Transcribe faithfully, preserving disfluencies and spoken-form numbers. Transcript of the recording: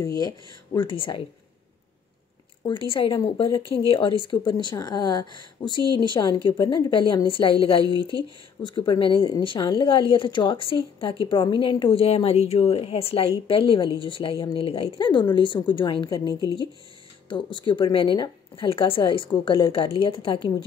हुई है उल्टी साइड। उल्टी साइड हम ऊपर रखेंगे और इसके ऊपर निशान, उसी निशान के ऊपर ना जो पहले हमने सिलाई लगाई हुई थी उसके ऊपर मैंने निशान लगा लिया था चौक से, ताकि प्रोमिनेंट हो जाए हमारी जो है सिलाई, पहले वाली जो सिलाई हमने लगाई थी ना दोनों लेसों को ज्वाइन करने के लिए, तो उसके ऊपर मैंने ना हल्का सा इसको कलर कर लिया था ताकि मुझे।